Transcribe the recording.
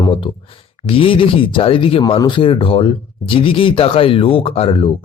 মতো। গিয়েই দেখি চারিদিকে মানুষের ঢল, যেদিকেই তাকায় লোক আর লোক।